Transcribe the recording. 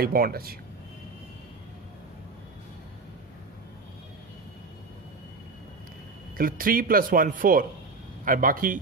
Bond আছে। তাহলে 3 + 1 4, আর বাকি।